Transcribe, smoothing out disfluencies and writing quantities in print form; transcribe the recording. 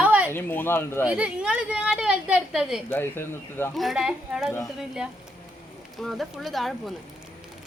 ഇനി മൂന്നാളുണ്ട്. ഇത് നിങ്ങൾ ഇതിനെക്കാട്ടി വലുതെടുത്തത്. ഇതാ ഈ സൈഡ് നിർത്തിതാ. എവിടെ എവിടെ കിട്ടണില്ല. അത് ഫുള്ള് താഴെ പോന്ന്.